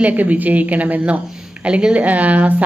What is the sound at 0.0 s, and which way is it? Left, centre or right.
Speech, right.